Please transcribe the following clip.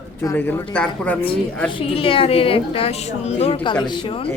চলে গেল। তারপর আমি আর থ্রি লেয়ারের একটা সুন্দর কালেকশন।